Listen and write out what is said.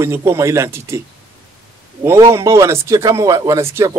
Wenye kuwa mwa ile entité wao ambao wanasikia kama wanasikia kwa.